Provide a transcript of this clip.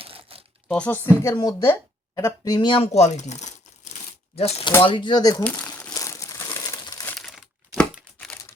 তসর সিল্কের মধ্যে একটা premium quality. Just কোয়ালিটিটা দেখুন।